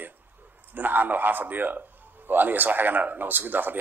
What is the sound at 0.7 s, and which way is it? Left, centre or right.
A man's voice, right.